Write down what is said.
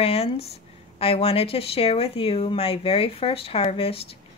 Friends, I wanted to share with you my very first harvest.